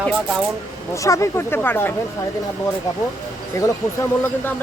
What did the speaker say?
Gown সবই করতে পারবেন। 3.5 হাত বহরের কাপড়। এগুলো খুচরা মূল্য কিন্তু আমরা।